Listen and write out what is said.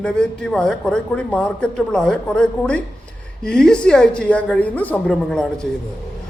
ഇന്നവേറ്റീവായ, കുറേ കൂടി മാർക്കറ്റബിളായ, കുറേ കൂടി ഈസിയായി ചെയ്യാൻ കഴിയുന്ന സംരംഭങ്ങളാണ് ചെയ്യുന്നത്.